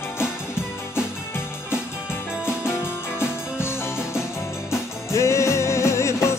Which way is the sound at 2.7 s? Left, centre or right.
Left.